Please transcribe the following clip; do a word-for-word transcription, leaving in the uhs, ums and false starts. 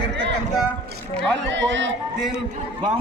ಇರ್ತಕ್ಕಂಥ ಅಲ್ ಉಲ್ ದಿನ್.